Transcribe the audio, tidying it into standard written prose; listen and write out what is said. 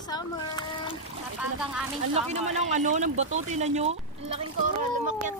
Summer. Napag ang aming Ang laki naman ng ano, ng bato, tingnan nyo. Ang laking coral. Umakyat.